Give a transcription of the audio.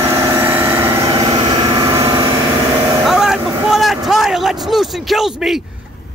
All right, before that tire lets loose and kills me.